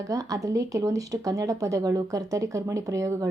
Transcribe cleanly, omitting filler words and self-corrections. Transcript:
ಅದರಲ್ಲಿ ಕೆಲವೊಂದಿಷ್ಟು ಕನ್ನಡ ಪದಗಳು, ಕರ್ತರಿ ಕರ್ಮಣಿ ಪ್ರಯೋಗಗಳು.